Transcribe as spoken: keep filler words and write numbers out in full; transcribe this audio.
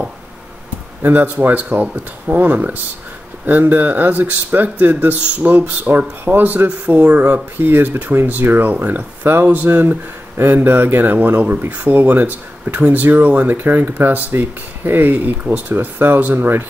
And that's why it's called autonomous. And uh, as expected, the slopes are positive for uh, p is between zero and a thousand. And uh, again, I went over before, when it's between zero and the carrying capacity, k equals to a thousand right